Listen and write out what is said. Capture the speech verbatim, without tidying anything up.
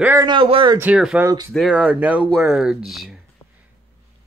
There are no words here, folks. There are no words.